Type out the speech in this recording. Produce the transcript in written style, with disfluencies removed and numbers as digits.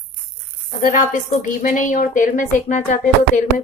अगर आप इसको घी में नहीं और तेल में सेकना चाहते हैं तो तेल में।